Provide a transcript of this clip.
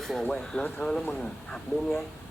ตัวเว้ย เลอะเทอะแล้วมึงอะ หักมุมไง